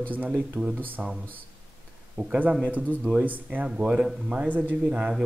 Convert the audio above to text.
Na leitura dos Salmos. O casamento dos dois é agora mais admirável.